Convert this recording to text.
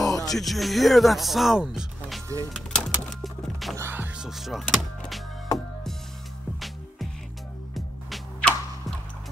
Oh, did you hear that sound? You're so strong.